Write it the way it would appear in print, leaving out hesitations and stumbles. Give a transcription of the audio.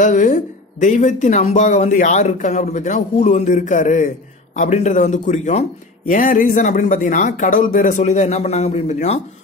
அதாவது தெய்வத்தின் அம்பாக வந்து யார் இருக்காங்க அப்படின்னு பார்த்தீங்கன்னா ஹூலு வந்து இருக்காரு அப்படின்றத வந்து குறிக்கும். ஏன் ரீசன் அப்படின்னு பார்த்தீங்கன்னா கடவுள் பேரை சொல்லி தான் என்ன பண்ணாங்க அப்படின்னு பார்த்தீங்கன்னா.